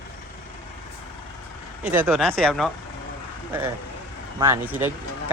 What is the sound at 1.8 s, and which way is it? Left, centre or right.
Speech, centre.